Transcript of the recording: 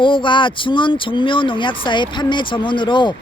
5가 중원 종묘 농약사의 판매 점원으로.